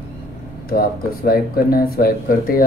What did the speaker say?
तो आपको स्वाइप करना है। स्वाइप करते ही।